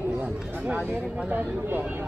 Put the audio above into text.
Ayan.